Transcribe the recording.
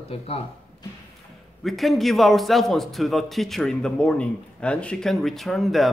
어떨까? We can give our cell phones to the teacher in the morning and she can return them.